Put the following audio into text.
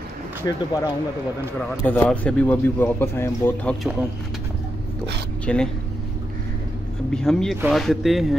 फिर दोबारा आऊँगा तो वज़न करा। बाज़ार से अभी वापस आए हैं, बहुत थक चुका हूँ। तो चलें अभी हम ये काट देते हैं।